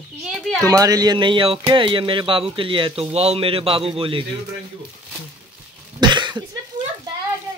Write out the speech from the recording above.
ये भी तुम्हारे लिए नहीं है, ओके, ये मेरे बाबू के लिए है। तो वाओ मेरे बाबू बोलेगी। इसमें पूरा बैग है।